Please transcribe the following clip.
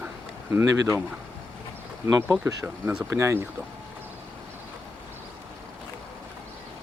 Невідомо. Но поки що не зупиняє ніхто.